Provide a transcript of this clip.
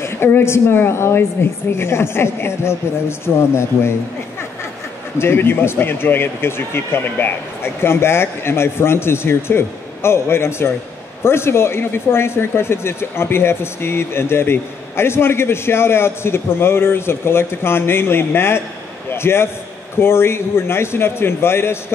Orochimaru always makes me cry. Yes, I can't help it. I was drawn that way. David, you must be enjoying it because you keep coming back. I come back, and my front is here, too. Oh, wait, I'm sorry. First of all, you know, before I answer any questions, it's on behalf of Steve and Debbie. I just want to give a shout out to the promoters of Collect-A-Con, namely Matt, Jeff, Corey, who were nice enough to invite us.